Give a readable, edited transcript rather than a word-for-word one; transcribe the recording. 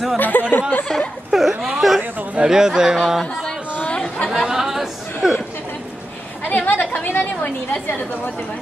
世話になっております。ありがとうございます。あれ、まだ雷門にいらっしゃると思ってました。